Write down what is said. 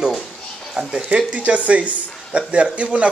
And the head teacher says that they are even